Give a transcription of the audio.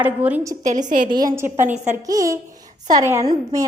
గురించి తెలిసేది అని చెప్పనేసరికి సరే అని.